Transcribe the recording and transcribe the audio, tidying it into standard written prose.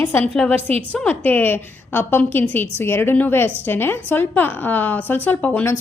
Sunflower seeds ಮತ್ತು pumpkin seeds ಎರಡನ್ನೂ ಅಷ್ಟೇ ಸ್ವಲ್ಪ ಸ್ವಲ್ಪ ಸ್ವಲ್ಪ ಒಂದೊಂದು.